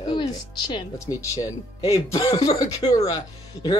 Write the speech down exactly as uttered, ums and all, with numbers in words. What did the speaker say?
Who is Chin? Let's meet Chin. Hey, Bakura! You're